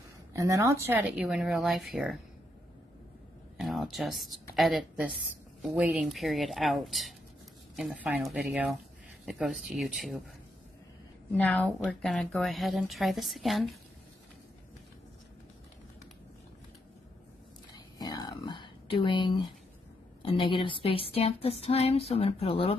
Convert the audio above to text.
And then I'll chat at you in real life here. And I'll just edit this waiting period out in the final video that goes to YouTube. Now we're going to go ahead and try this again. I am doing a negative space stamp this time, so I'm going to put a little